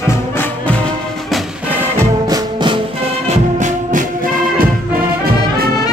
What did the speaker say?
(no speech)